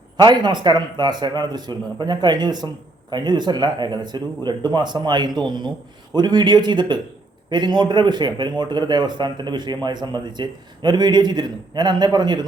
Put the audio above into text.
Hi, നമസ്കാരം. ദാസേട്ടനാണ് തൃശ്ശൂരിൽ നിന്ന്. അപ്പോൾ ഞാൻ കഴിഞ്ഞ ദിവസമല്ല, ഏകദേശം ഒരു 2 മാസമായി എന്ന് തോന്നുന്നു, ഒരു വീഡിയോ ചെയ്തിട്ട് പെരിങ്ങോട്ടുകര വിഷയം, പെരിങ്ങോട്ടുകര ദേവസ്ഥാനത്തിന്റെ വിഷയമായി സംബന്ധിച്ച് ഞാനൊരു വീഡിയോ ചെയ്തിരുന്നു. ഞാൻ അന്നേ പറഞ്ഞിരുന്നു.